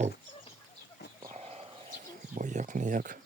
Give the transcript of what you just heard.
Бо як не як.